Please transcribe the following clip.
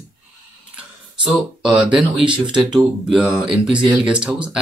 So then we shifted to NPCIL guest house.